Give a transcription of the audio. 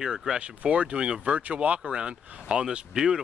Here at Gresham Ford doing a virtual walk around on this beautiful